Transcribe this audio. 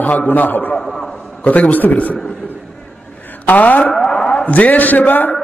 মহা গুনাহ হবে। কথা কি বুঝতে পেরেছেন? আর যে সেবা